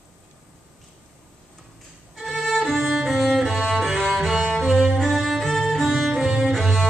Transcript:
(no speech)